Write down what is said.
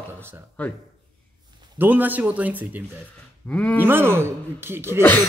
ったとしたら、はい。どんな仕事に就いてみたいですか？今の切れ。